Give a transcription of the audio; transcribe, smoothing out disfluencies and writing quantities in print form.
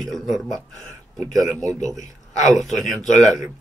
El normal, puterea Moldovei. Alo, să ne înțelegem.